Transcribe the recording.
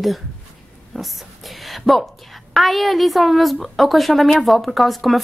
Nossa. Bom, aí ali são o colchão da minha avó, por causa, como eu